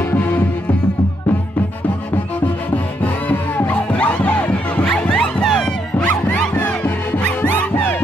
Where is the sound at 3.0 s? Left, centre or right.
Left.